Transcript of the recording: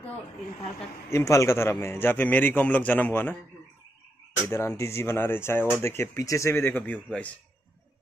तो इम्फाल का। इम्फाल का तरफ में, जहाँ पे मेरी कॉम लोग जन्म हुआ ना। इधर आंटी जी बना रहे चाय। और देखिए, पीछे से भी देखो व्यू गाइस।